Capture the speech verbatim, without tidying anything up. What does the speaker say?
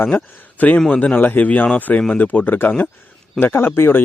Frame வந்து நல்லா ஹெவியான ஃப்ரேம் வந்து போட்டிருக்காங்க. இந்த கலப்பையோட.